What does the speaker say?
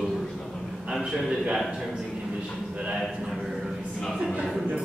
Or something. I'm sure they've got terms and conditions, but I've never really seen You're not familiar.